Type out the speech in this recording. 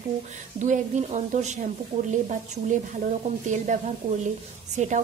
দু একদিন অন্তর শ্যাম্পু করলে বা চুলে ভালো রকম তেল ব্যবহার করলে সেটাও।